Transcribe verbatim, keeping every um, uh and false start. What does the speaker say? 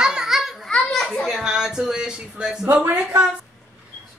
I'm, I'm, I'm She can hide too, and she flexible. But when it comes.